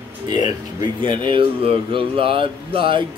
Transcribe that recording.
It's beginning to look a lot like